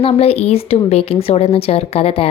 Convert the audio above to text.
നമ്മൾ ഈസ്റ്റും ബേക്കിംഗ് സോഡയൊന്നും ചേർക്കാതെ.